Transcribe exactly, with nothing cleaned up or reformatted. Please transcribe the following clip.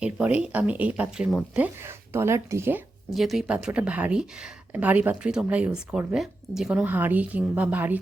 এরপরেই আমি এই পাত্রের মধ্যে তলার দিকে, যেহেতু এই পাত্রটা ভারী, ভারী পাত্রই তোমরা ইউজ করবে, যে কোনো হাঁড়ি কিংবা ভারী।